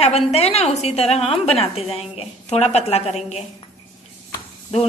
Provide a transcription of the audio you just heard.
बनता है ना, उसी तरह हम बनाते जाएंगे, थोड़ा पतला करेंगे। दोनों।